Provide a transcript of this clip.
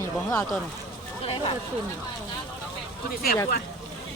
นี่บ่เอาตัวนั้น อยาก